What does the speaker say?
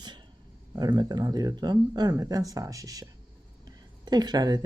Örmeden alıyordum. Örmeden sağ şişe. Tekrar edelim.